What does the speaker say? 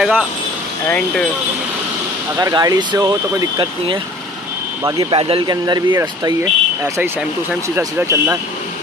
And अगर गाड़ी से हो तो कोई दिक्कत नहीं है, बाकी पैदल के अंदर भी ये रास्ता ही है, ऐसा ही same to same सीधा सीधा चलना है।